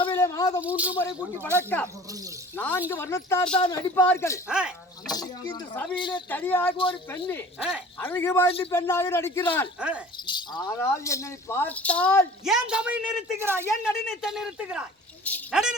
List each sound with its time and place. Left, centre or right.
0.0 s a sound: centre
0.6 s speech: centre
0.9 s speech: centre
2.6 s speech: centre
4.4 s speech: centre
5.1 s speech: centre
6.3 s speech: centre
8.4 s a man's voice: left
8.7 s speech: centre
9.8 s speech: centre
10.2 s speech: centre
12.5 s speech: centre
15.2 s a sound: centre